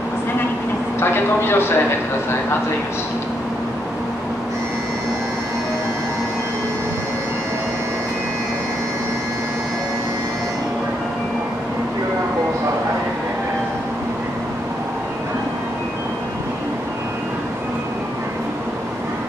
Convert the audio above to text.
お下がりください。駆け込み乗車やめてください。安全優先。黄色の号車大変危険です。